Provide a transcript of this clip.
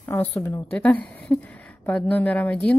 А особенно вот это под номером 1.